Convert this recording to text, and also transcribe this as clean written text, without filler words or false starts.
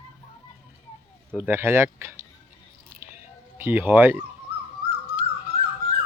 তো দেখা যাক কি হয়।